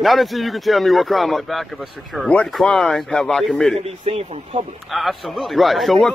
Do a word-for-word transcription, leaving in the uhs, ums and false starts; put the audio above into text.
Not until you can tell me what crime. I, the back of a secure. What crime have I committed? Can be seen from public. Absolutely. Right. So what?